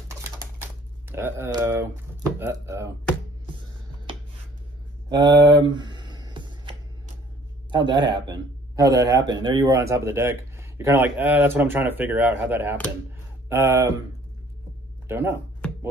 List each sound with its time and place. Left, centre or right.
0.2 s typewriter: centre
2.3 s a man's voice: centre
4.1 s a sound: centre
7.7 s a man's voice: centre
15.0 s speech: centre